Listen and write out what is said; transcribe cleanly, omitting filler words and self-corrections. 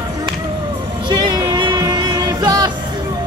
Jesus!